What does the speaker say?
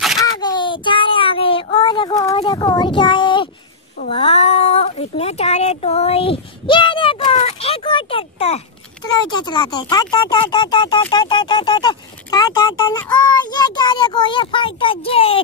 आ गए, चारे आ गए। ओ देखो, ओ देखो, और क्या है? वाह, इतने सारे टॉय। ये देखो एक और ट्रैक्टर। चलो इसे चलाते हैं। टा टा टा टा टा टा टा टा टा टा टा टा टा। ओ ये क्या देखो, ये फाइटर जेट।